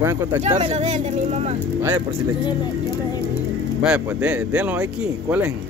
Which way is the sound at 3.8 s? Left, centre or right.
Centre.